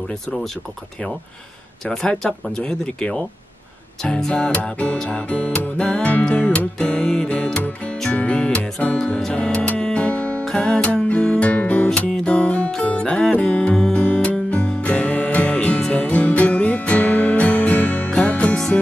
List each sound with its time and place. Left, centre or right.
0.1 s speech: centre
1.9 s speech: centre
4.3 s music: left
8.4 s music: centre
10.6 s speech: centre
11.1 s music: left